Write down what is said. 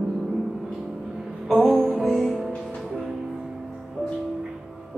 Oh, we.